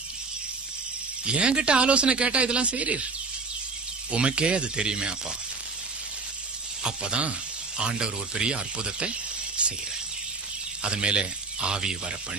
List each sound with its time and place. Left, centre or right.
1.2 s speech: right
4.1 s speech: right
6.8 s speech: right
9.6 s cricket: right
10.8 s speech: right